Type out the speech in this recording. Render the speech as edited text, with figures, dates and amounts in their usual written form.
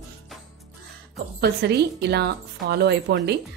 Compulsory ఇలా follow అయిపోండి.